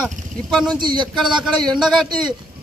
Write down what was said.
ఇప్పటి నుంచి ఎక్కడిదక్కడ ఎండగట్టి.